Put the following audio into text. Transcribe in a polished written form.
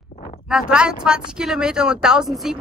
Nach 23 Kilometern und 1700